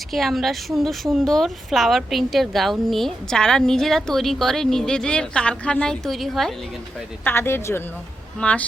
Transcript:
আজকে আমরা সুন্দর সুন্দর ফ্লাওয়ার প্রিন্টের গাউন নিয়ে, যারা নিজেরা তৈরি করে, নিজেদের কারখানায় তৈরি হয় তাদের জন্য।